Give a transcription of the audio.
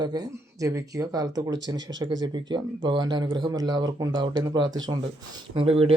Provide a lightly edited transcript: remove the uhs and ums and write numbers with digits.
ഒക്കെ ജപിക്കുക. കാലത്ത് കുളിച്ചതിന് ശേഷമൊക്കെ ജപിക്കുക. ഭഗവാന്റെ അനുഗ്രഹം എല്ലാവർക്കും ഉണ്ടാവട്ടെ എന്ന് പ്രാർത്ഥിച്ചുകൊണ്ട് നിങ്ങളുടെ വീഡിയോ.